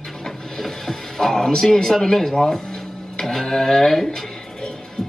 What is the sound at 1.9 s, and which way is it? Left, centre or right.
Speech, centre.